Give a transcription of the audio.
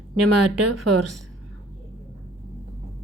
Pneumatophores.